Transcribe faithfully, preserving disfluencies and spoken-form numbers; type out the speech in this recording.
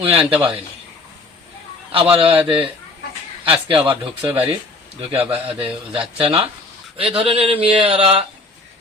উনি আনতে পারেনি। আবার এদের আজকে আবার ঢুকছে বাড়ি, ঢুকে আবার এদের যাচ্ছে না। এই ধরনের মেয়েরা।